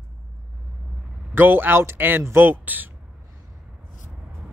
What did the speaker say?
Go out and vote.